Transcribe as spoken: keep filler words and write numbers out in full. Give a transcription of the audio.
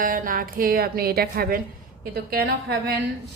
না খেয়ে আপনি এটা খাবেন, কিন্তু কেন খাবেন?